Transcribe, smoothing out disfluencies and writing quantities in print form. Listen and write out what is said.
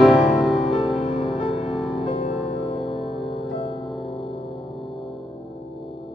(no speech)